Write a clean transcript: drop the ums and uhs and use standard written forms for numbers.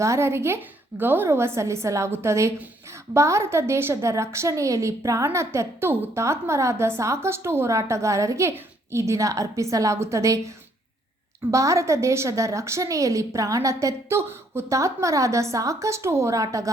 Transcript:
ಗಾರರಿಗೆ ಗೌರವ ಸಲ್ಲಿಸಲಾಗುತ್ತದೆ. ಭಾರತ ದೇಶದ ರಕ್ಷಣೆಯಲ್ಲಿ ಪ್ರಾಣ ತೆತ್ತು ಹುತಾತ್ಮರಾದ ಸಾಕಷ್ಟು ಹೋರಾಟಗಾರರಿಗೆ ಈ ದಿನ ಅರ್ಪಿಸಲಾಗುತ್ತದೆ. ಭಾರತ ದೇಶದ ರಕ್ಷಣೆಯಲ್ಲಿ ಪ್ರಾಣ ತೆತ್ತು ಹುತಾತ್ಮರಾದ ಸಾಕಷ್ಟು ಹೋರಾಟಗಾರರಿಗೆ.